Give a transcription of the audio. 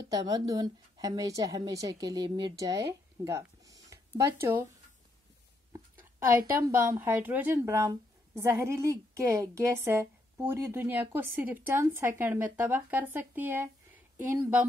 तमद्दुन हमेशा हमेशा के लिए मिट जाएगा। बच्चों, atom bomb, hydrogen bomb, जहरीली गैसें पूरी दुनिया को सिर्फ चंद सेकंड में तबाह कर सकती है। इन बम।